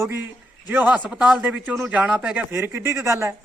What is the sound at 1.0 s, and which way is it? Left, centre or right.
Speech, centre.